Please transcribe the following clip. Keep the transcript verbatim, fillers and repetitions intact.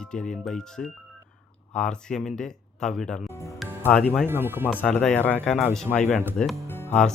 Vegetarian bytes, R C എമ്മിന്റെ തവിടെണ്ണ. ആദ്യമായി നമുക്ക് മസാല തയ്യാറാക്കാൻ ആവശ്യമായി വേണ്ടത് ആർ.